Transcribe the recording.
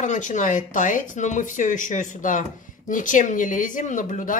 Начинает таять, но мы все еще сюда ничем не лезем, наблюдаем.